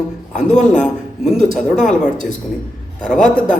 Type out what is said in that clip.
అందువలన ముందు చదవడం అలవాటు చేసుకుని తర్వాత దాన్ని.